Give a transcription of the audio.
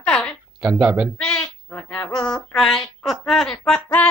Cantaven.